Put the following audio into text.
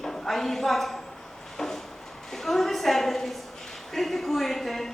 А її батька. І коли ви сердитесь, критикуєте,